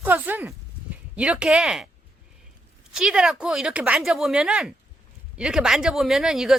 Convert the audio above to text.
수컷은 이렇게 찌더라고 이렇게 만져보면은 이거.